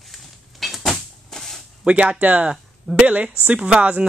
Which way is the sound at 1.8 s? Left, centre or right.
Right.